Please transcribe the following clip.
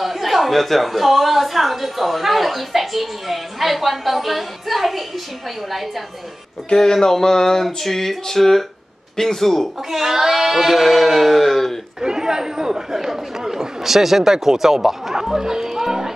没有这样的。投了唱就走了。它还有 effect 给你嘞，还有关灯给你，这个还可以一群朋友来这样子。 OK，那我们去吃冰酥。 OK。 OK。先戴口罩吧。